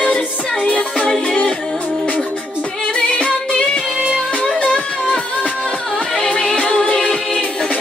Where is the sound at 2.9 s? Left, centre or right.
Left.